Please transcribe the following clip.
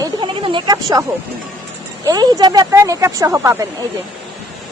এখানে কিন্তু নেকাব সহ, এই হিজাবে আপনারা নেকাব সহ পাবেন। এই যে।